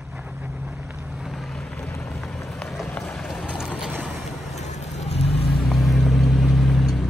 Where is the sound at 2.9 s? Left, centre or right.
Left.